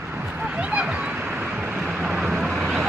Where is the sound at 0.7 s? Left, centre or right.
Centre.